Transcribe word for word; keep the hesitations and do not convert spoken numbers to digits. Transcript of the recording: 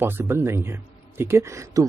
Possible नहीं है, ठीक है। तो।